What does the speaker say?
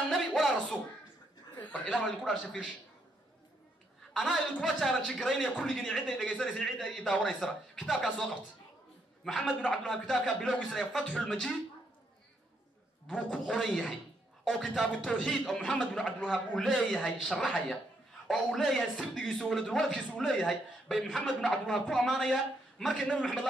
Nabi walaa rasuul. Bal Ilah baa idinku dhaarshay, fiirsha. Anaa idinkula challenge garaynaya kulligiin iyo cidday dhegaysanaysa iyo cidda i daawanaysaba. Kitaabkaas soo qabtay Maxamed bin Cabdilwahaab, kitaabkaa bilowgiisa ee Fatxulmajiid buu ku qoran yahay, oo kitaabu tawxiid oo Maxamed bin Cabdilwahaab uu leeyahay sharaxaya, oo uu leeyahay sibdigiisu, waladulwaladkiisu uu leeyahay, bay Maxamed bin Cabdilwahaab ku ammaanayaan markii Nabi Maxamed.